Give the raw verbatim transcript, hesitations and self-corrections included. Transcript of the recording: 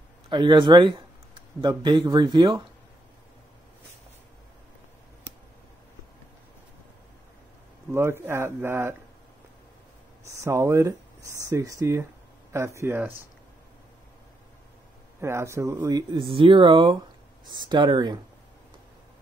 Are you guys ready? The big reveal. Look at that. Solid sixty F P S. And absolutely zero stuttering.